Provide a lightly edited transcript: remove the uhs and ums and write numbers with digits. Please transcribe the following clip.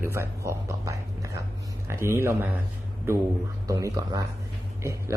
หรือฝ่ายปกครองต่อไปนะครับทีนี้เรามาดูตรงนี้ก่อนว่าเอ๊ะแล้ว